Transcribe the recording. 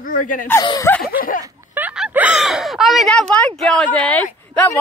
We're gonna. I mean, that one girl did. That